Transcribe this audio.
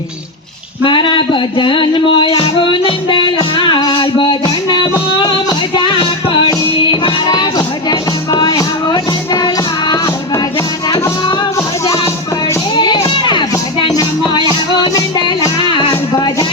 મારા ભજનમાં આવો નંદલાલ, ભજનમાં મજા પડી. મારા ભજનમાં આવો નંદલાલ, ભજનમાં મજા પડી. મારા ભજનમાં આવો નંદલાલ, ભજન.